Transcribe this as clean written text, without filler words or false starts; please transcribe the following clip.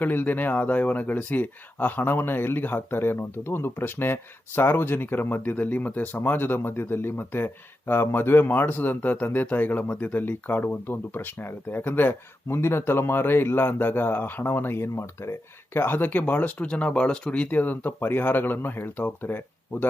ಮಕ್ಕಳಿಲ್ದೇನೆ ಆದಾಯವನ್ನು ಗಳಿಸಿ ಆ ಹಣವನ್ನು ಎಲ್ಲಿಗೆ ಹಾಕ್ತಾರೆ ಅನ್ನುವಂಥದ್ದು ಒಂದು ಪ್ರಶ್ನೆ ಸಾರ್ವಜನಿಕರ ಮಧ್ಯದಲ್ಲಿ ಮತ್ತು ಸಮಾಜದ ಮಧ್ಯದಲ್ಲಿ ಮತ್ತು ಮದುವೆ ಮಾಡಿಸಿದಂಥ ತಂದೆ ತಾಯಿಗಳ ಮಧ್ಯದಲ್ಲಿ ಕಾಡುವಂಥ ಒಂದು ಪ್ರಶ್ನೆ ಆಗುತ್ತೆ. ಯಾಕಂದರೆ ಮುಂದಿನ ತಲೆಮಾರೇ ಇಲ್ಲ ಅಂದಾಗ ಆ ಹಣವನ್ನು ಏನು ಮಾಡ್ತಾರೆ? ಅದಕ್ಕೆ ಬಹಳಷ್ಟು ಜನ ಬಹಳಷ್ಟು ರೀತಿಯಾದಂಥ ಪರಿಹಾರಗಳನ್ನು ಹೇಳ್ತಾ ಹೋಗ್ತಾರೆ.